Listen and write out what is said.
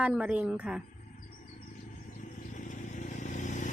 านมะเร็งค่ะ